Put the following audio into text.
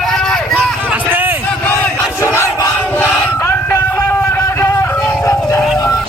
আস্তে।